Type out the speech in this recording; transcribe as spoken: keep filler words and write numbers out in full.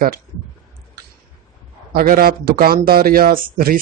अगर आप दुकानदार या।